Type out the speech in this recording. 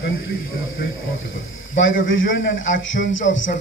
Country was made possible. By the vision and actions of Sardar.